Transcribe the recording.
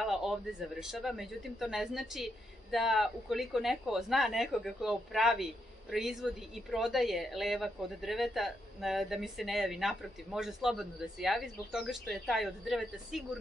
Ovde završava, međutim to ne znači da ukoliko neko zna nekoga ko pravi, proizvodi i prodaje levak od drveta, da mi se ne javi, naprotiv, može slobodno da se javi, zbog toga što je taj od drveta sigurno.